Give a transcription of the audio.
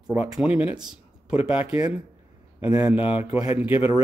for about 20 minutes, put it back in, and then go ahead and give it a